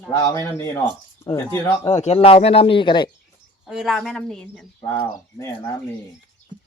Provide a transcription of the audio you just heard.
ลาวแม่น้ำนีเนาะ เออ เขียนชื่อเนาะ เออเขียนลาวแม่น้ำนีก็ได้ เออลาวแม่น้ำนีเขียน ลาวแม่น้ำนี